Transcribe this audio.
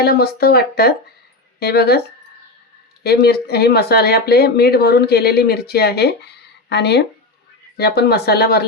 मस्त वाटतात. हे बघा, हे मसाले, हे आपले मीठ भरून केलेली मिरची आहे आणि हे आपण मसाला भरला.